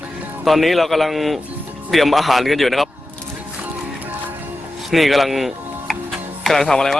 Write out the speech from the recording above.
ตอนนี้เรากำลังเตรียมอาหารกันอยู่นะครับ นี่กำลังทำอะไรวะ